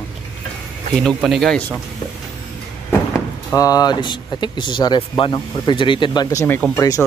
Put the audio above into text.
Hinog pa ni guys, oh. I think this is a ref van, no? Refrigerated van kasi may compressor.